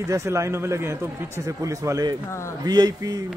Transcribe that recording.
जैसे लाइनों में लगे हैं तो पीछे से पुलिस वाले वीआईपी।